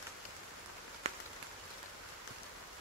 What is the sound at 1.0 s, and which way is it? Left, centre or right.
Rain on surface, centre.